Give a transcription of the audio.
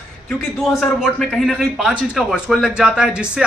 क्योंकि 2000 वॉट में कहीं ना कहीं 5 इंच का वॉइस कॉइल लग जाता है, जिससे